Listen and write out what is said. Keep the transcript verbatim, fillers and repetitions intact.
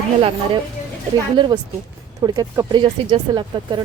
लागणाऱ्या रेग्युलर वस्तू, थोडक्यात कपडे जास्तीत जास्त लागतात कारण.